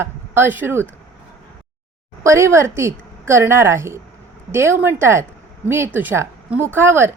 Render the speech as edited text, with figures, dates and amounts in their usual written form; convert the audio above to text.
अश्रूत परिवर्तित करणार आहे. देव म्हणतात, मी तुझ्या मुखावर.